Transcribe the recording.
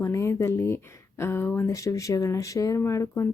ಕೊನೆಯಲ್ಲಿ ಒಂದಷ್ಟು ವಿಷಯಗಳನ್ನ ಶೇರ್ ಮಾಡ್ಕೊತ.